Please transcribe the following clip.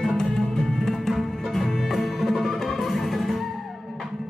(no speech)